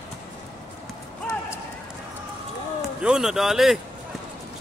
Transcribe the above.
Yun, nadali.